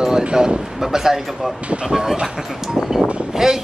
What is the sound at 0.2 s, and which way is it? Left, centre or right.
Speech, right.